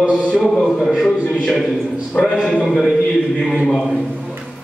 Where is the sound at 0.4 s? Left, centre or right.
Centre.